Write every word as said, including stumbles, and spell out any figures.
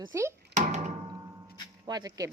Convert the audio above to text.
ดูสิ ว่าจะเก็บ